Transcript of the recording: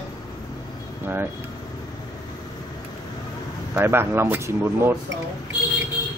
Đấy. Tái bản năm 1941.